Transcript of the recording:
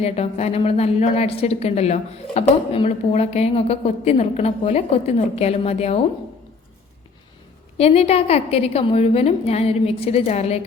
കേട്ടോ, കാരണം നമ്മൾ നല്ലോണം അടിച്ചെടുക്കണ്ടല്ലോ. അപ്പോൾ നമ്മൾ പൂളക്കിഴങ്ങൊക്കെ കൊത്തി നുറുക്കണ പോലെ കൊത്തി നുറുക്കിയാലും മതിയാവും. എന്നിട്ട് ആ കക്കരിക്ക മുഴുവനും ഞാനൊരു മിക്സിയുടെ ജാറിലേക്ക്